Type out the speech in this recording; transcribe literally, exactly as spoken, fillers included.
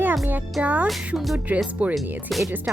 আমি একটা সুন্দর ড্রেস পরে নিয়েছি। এই ড্রেসটা।